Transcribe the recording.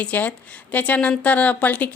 आहेत. त्याच्यानंतर पलटी.